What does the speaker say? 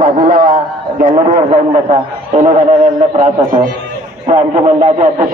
बाजूला व्हा, गॅलरीवर जाऊन बसा, येण्या जाणाऱ्यांना त्रास होतो. ते आमचे मंडळाचे अध्यक्ष.